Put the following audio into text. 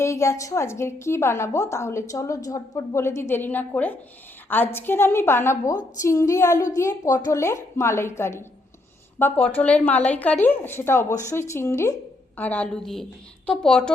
এই গেছো আজকের কি বানাবো, তাহলে চলো ঝটপট বলে দিই দেরি না করে। আজকের আমি বানাবো চিংড়ি আলু দিয়ে পটলের মালাইকারি বা পটলের মালাইকারি, সেটা অবশ্যই চিংড়ি আর আলু দিয়ে। তো পটল।